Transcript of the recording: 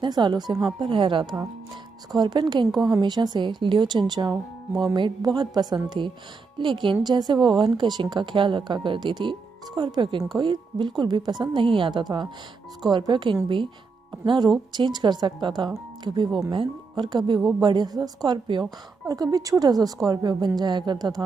सालों से वहाँ पर रह रहा था। स्कॉर्पियन किंग को हमेशा से लियो चिंचाओ मर्मेड बहुत पसंद थी, लेकिन जैसे वो वन कशिंग का ख्याल रखा करती थी, स्कॉर्पियो किंग को ये बिल्कुल भी पसंद नहीं आता था। स्कॉर्पियो किंग भी अपना रूप चेंज कर सकता था, कभी वो मैन और कभी वो बड़े सा स्कॉर्पियो और कभी छोटा सा स्कॉर्पियो बन जाया करता था।